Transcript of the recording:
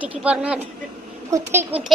ଟେକି ପାରୁନାହାନ୍ତି, କୁନ୍ଥେଇ କୁନ୍ଥେଇ।